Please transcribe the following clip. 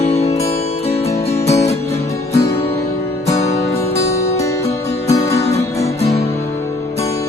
(no speech)